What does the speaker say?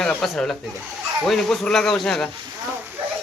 पसरावं लागते त्या वहिनी, पसरू लागावं शेंगा.